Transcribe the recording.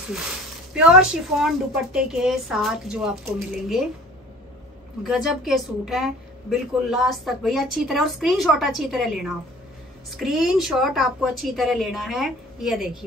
Pure chiffon दुपट्टे के साथ जो आपको मिलेंगे, गजब के सूट हैं, बिल्कुल लास्ट तक भैया अच्छी तरह, और स्क्रीनशॉट अच्छी तरह लेना, स्क्रीनशॉट आपको अच्छी तरह लेना है। ये देखिए।